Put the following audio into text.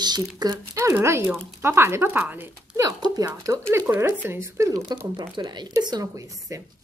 Chic. E allora io, papale papale, le ho copiato le colorazioni di Superglue che ha comprato lei, che sono queste.